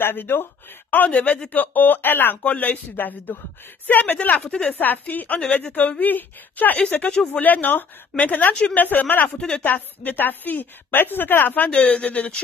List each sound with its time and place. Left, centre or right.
0.0 s speech: left
0.8 s a woman's voice: left
2.4 s a woman's voice: left
4.4 s speech: centre
4.7 s a woman's voice: left
6.8 s a woman's voice: left
11.7 s speech: left